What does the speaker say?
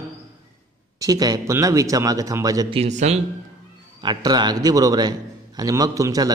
ठीक आहे, पुन्हा 20च्या मागे थांबायचं. 3 संग 18, अगदी बरोबर आहे. आणि मग तुमच्या.